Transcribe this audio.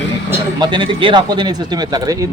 ಮತ್ತೆ ಏನೈತಿ, gear ಹಾಕೋದೇನಿ system ಐತ್ಲಾಕ್ರಿ. ಇದು.